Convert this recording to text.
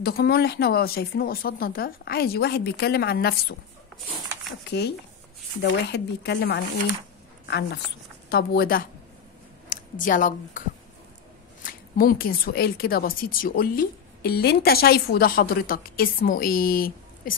ال document اللي إحنا شايفينه قصادنا ده عادي، واحد بيتكلم عن نفسه. Okay، ده واحد بيتكلم عن إيه؟ عن نفسه. طب وده dialogue. ممكن سؤال كده بسيط يقول لي اللي انت شايفه ده حضرتك اسمه إيه؟